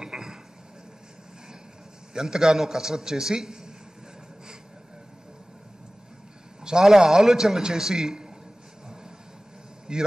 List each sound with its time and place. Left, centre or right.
0.0 s a sound: centre
2.1 s a man's voice: centre
6.6 s a man's voice: centre
9.9 s a man's voice: centre